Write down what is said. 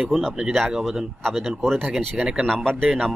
দেখুন, আপনি যদি আগে আবেদন করে থাকেন সেখানে একটা নাম্বার দেবে, নাম্বার।